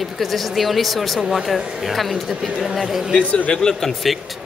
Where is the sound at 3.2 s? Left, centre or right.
Left.